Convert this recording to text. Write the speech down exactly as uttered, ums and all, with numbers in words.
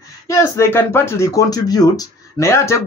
Yes, they can partly contribute, naye ate.